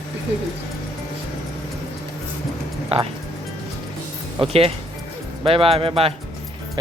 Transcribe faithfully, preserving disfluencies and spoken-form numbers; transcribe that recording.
ไป โอเค bye bye bye bye.